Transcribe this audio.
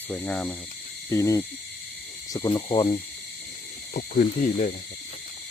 สวยงามนะครับ ปีนี้ สกลนคร ทุกพื้นที่เลยนะครับ